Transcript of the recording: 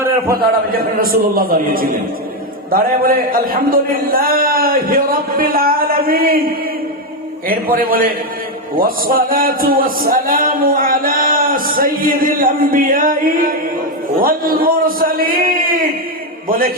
উপর দাঁড়াবে, যেখানে রাসূলুল্লাহ দাঁড়িয়েছিলেন। দাঁড়িয়ে বলে আলহামদুলিল্লাহি রাব্বিল আলামিন। এরপরে বলে ওয়াসসালাতু ওয়াসসালামু আলা সাইয়্যিদিল আমবিয়াই ওয়াল মুরসালিন। বলে।